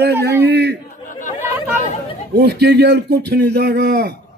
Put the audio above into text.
जाएंगी, उसकी गेल कुछ नहीं जागा।